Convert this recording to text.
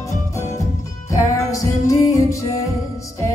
Curves into your chest.